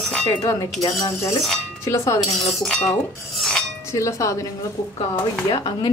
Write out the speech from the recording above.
പെർഫെക്റ്റായിട്ട് വന്നിട്ടില്ല. എന്താണെന്ന് വെച്ചാൽ ചില സാധനങ്ങൾ കുക്കാവും, ചില സാധനങ്ങൾ കുക്കാവില്ല. അങ്ങനെ.